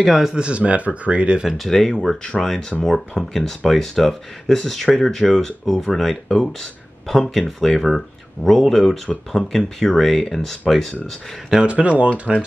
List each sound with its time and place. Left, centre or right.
0.0 s speech: centre
0.3 s speech: right
1.6 s speech: centre
7.1 s speech: centre
11.6 s speech: right